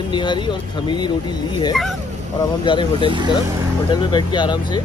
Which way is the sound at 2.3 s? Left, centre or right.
Centre.